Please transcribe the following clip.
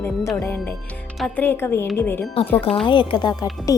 വെന്തുടയണ്ടേ, അപ്പം അത്രയൊക്കെ വേണ്ടി വരും. അപ്പോൾ കായൊക്കെ കട്ട്.